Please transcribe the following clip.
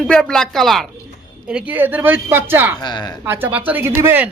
Black colour, এটা কি এদের বাড়ির বাচ্চা? হ্যাঁ। আচ্ছা, বাচ্চা কি দিবেন?